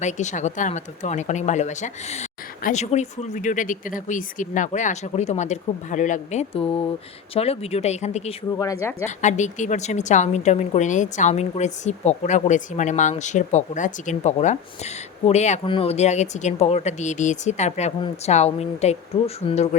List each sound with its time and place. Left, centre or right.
0.0 s a woman's voice: left
9.0 s a woman's voice: left